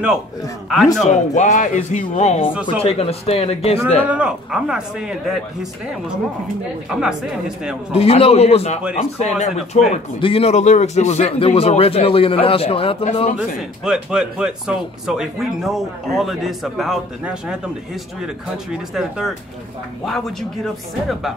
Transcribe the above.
No, I know. So why is he wrong for taking a stand against that? No. I'm not saying that his stand was wrong. I'm not saying his stand was wrong. Do you know what was? But I'm saying that rhetorically. Do you know the lyrics that was originally in the national anthem, though? Listen, but so if we know all of this about the national anthem, the history of the country, this, that, and third, why would you get upset about